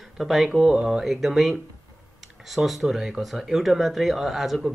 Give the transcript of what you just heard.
तपाईको एकदमै सस्तो रहेको छ। एउटा मात्रै आजको।